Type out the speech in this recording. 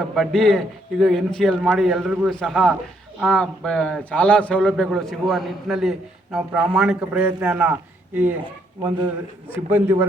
ಬಡ್ಡಿ ಇದು NCL ಮಾಡಿ ಎಲ್ರಿಗೂ ಸಹ ಸಾಲ ಸೌಲಭ್ಯಗಳು ಸಿಗುವ ನಿಟ್ಟಿನಲ್ಲಿ ನಾವು ಪ್ರಾಮಾಣಿಕ ಪ್ರಯತ್ನನ ಈ ಒಂದು ಸಿಬ್ಬಂದಿ ವರ್ಗ.